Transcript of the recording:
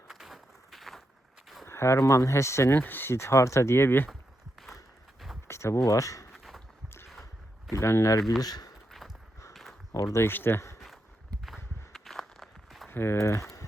Hermann Hesse'nin Siddhartha diye bir kitabı var. Bilenler bilir. Orada işte.